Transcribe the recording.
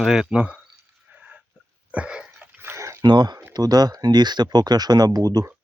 Видно. Но туди лізти поки що не буду.